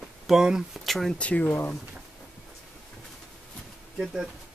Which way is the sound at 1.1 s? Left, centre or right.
Left.